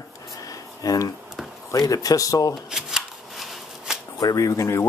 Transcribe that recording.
And lay the pistol, whatever you're going to be